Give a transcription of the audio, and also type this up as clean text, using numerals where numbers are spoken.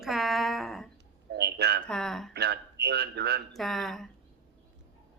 ค่ะ จ้า ค่ะ จ้า เจริญ เจริญ จ้า